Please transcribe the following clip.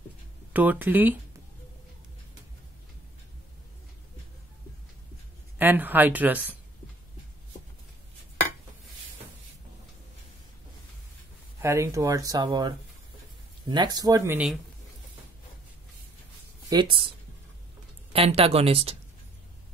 Totally anhydrous. Heading towards our next word meaning, its antagonist.